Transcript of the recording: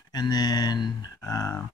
And then